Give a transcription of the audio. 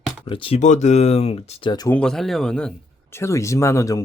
집어등 진짜 좋은 거 사려면은 최소 20만 원 정도.